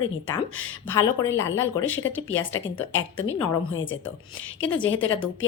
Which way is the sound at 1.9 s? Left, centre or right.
Left.